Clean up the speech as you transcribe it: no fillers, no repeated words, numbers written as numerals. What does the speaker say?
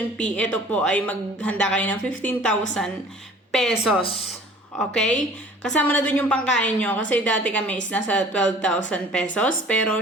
Fee, ito po ay maghanda kayo ng 15,000 pesos. Okay? Kasama na dun yung pangkain nyo kasi dati kami is nasa 12,000 pesos. Pero